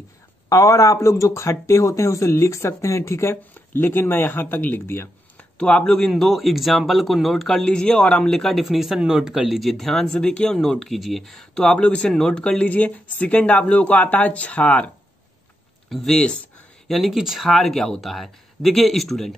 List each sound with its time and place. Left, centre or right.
0.5 s a man's voice: left
3.5 s speech: left
5.4 s speech: centre
11.6 s speech: centre
12.6 s speech: left
15.9 s speech: centre